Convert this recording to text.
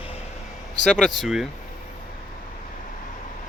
Все працює.